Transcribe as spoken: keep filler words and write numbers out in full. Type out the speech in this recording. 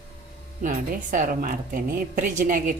ನೋಡಿ, ಸರ್ವ್ ಮಾಡ್ತೀನಿ. ಫ್ರಿಜ್ನಾಗ.